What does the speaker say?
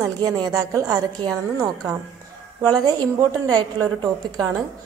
നൽകിയ നേതാക്കൾ ആരൊക്കെയാണെന്ന് നോക്കാം. വളരെ ഇമ്പോർട്ടന്റ് ആയിട്ടുള്ളൊരു ടോപ്പിക്കാണ്.